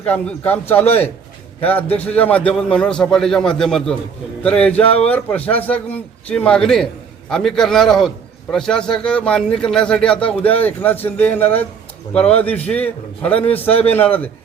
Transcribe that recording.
काम काम चालू आहे ह्या अध्यक्षाच्या माध्यमातून, मनोहर सपाटेच्या माध्यमातून. तर ह्याच्यावर प्रशासकची मागणी आम्ही करणार आहोत. प्रशासक मान्य करण्यासाठी आता उद्या एकनाथ शिंदे येणार आहेत, परवा दिवशी फडणवीस साहेब येणार आहेत.